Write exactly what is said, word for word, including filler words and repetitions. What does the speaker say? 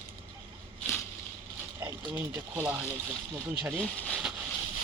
একদম ইনটেক, খোলা হয়নি, নতুন শাড়ি।